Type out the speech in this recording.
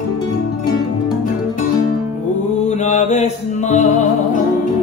Una vez más.